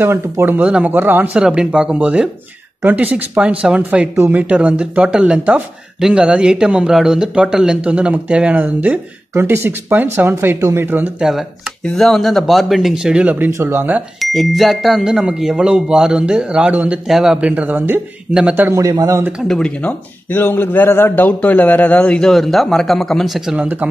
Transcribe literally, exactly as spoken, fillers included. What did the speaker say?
Seven two போடும்போது நமக்கு வர்ற ஆன்சர் அப்படின்னு பார்க்கும்போது twenty six point seven five two meter வந்து total length of ring, அதாவது எயிட் எம்எம் ராடு வந்து டோட்டல் லென்த் வந்து நமக்கு தேவையானது வந்து twenty six point seven five two meter வந்து தேவை. இதுதான் வந்து அந்த பார் பெண்டிங் ஷெடியூல் அப்படின்னு சொல்லுவாங்க. எக்ஸாக்டாக வந்து நமக்கு எவ்வளவு பார் வந்து ராடு வந்து தேவை அப்படின்றத வந்து இந்த மெத்தட் மூலியமாக தான் வந்து கண்டுபிடிக்கணும். இதில் உங்களுக்கு வேறு ஏதாவது டவுட்டோ இல்லை வேறு ஏதாவது இதோ இருந்தால் மறக்காமல் கமெண்ட் செக்ஷனில் வந்து கமெண்ட்.